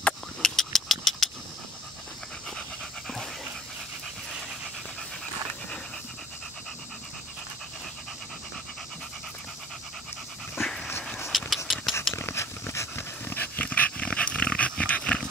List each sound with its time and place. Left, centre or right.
0.4 s a sound: centre
10.5 s dog: centre
11.1 s dog: centre
11.5 s a sound: centre
12.1 s dog: left
13.6 s dog: left